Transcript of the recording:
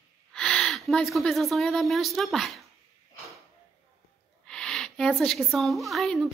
Mas compensação ia dar menos trabalho. Essas que são... Ai, não.